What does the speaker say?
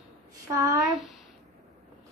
Sharp.